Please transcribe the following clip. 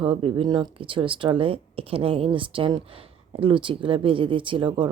বিভিন্ন কিছুর স্টলে। এখানে ইনস্ট্যান্ট লুচিগুলো ভেজে দিচ্ছিল গরম।